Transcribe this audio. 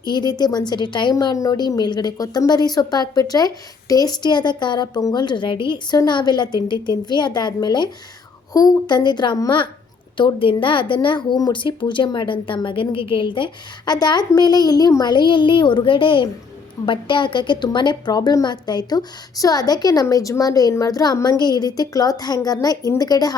ಈ ರೀತಿ ಒಂದ್ಸರಿ ಟ್ರೈ ಮಾಡಿ ನೋಡಿ. ಮೇಲ್ಗಡೆ ಕೊತ್ತಂಬರಿ ಸೊಪ್ಪು ಹಾಕ್ಬಿಟ್ರೆ ಟೇಸ್ಟಿಯಾದ ಖಾರ ಪೊಂಗಲ್ ರೆಡಿ. ಸೊ ನಾವೆಲ್ಲ ತಿಂಡಿ ತಿಂದ್ವಿ. ಅದಾದಮೇಲೆ ಹೂ ತಂದಿದ್ರು ಅಮ್ಮ ತೋಟದಿಂದ, ಅದನ್ನು ಹೂ ಮುಡಿಸಿ ಪೂಜೆ ಮಾಡಂತ ಮಗನಿಗೆ ಹೇಳ್ದೆ. ಅದಾದಮೇಲೆ ಇಲ್ಲಿ ಮಳೆಯಲ್ಲಿ ಹೊರಗಡೆ ಬಟ್ಟೆ ಹಾಕೋಕ್ಕೆ ತುಂಬಾ ಪ್ರಾಬ್ಲಮ್ ಆಗ್ತಾಯಿತ್ತು. ಸೊ ಅದಕ್ಕೆ ನಮ್ಮ ಯಜಮಾನ್ರು ಏನು ಮಾಡಿದ್ರು, ಅಮ್ಮಂಗೆ ಈ ರೀತಿ ಕ್ಲಾತ್ ಹ್ಯಾಂಗರ್ನ ಹಿಂದ್ಗಡೆ.